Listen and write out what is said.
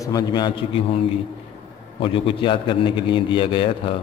समझ में आ चुकी होंगी और जो कुछ याद करने के लिए दिया गया था।